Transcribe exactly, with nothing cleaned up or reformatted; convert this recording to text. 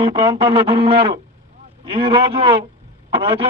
ఈ ప్రాంతాల్లో తిరిగినారు. ఈ రోజు ప్రజలు.